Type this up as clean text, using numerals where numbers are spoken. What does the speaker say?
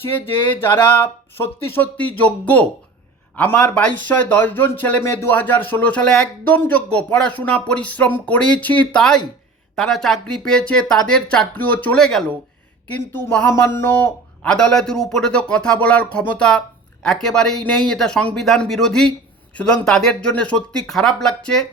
যে যারা সত্যি সত্যি যোগ্য, আমার 2210 জন ছেলে মেয়ে 2016 সালে একদম যোগ্য, পড়াশোনা পরিশ্রম করেছি তাই তারা চাকরি পেয়েছে, তাদের চাকরিও চলে গেল। কিন্তু মহামান্য আদালতের উপরে তো কথা বলার ক্ষমতা একেবারেই নেই, এটা সংবিধান বিরোধী। সুতরাং তাদের জন্য সত্যি খারাপ লাগছে।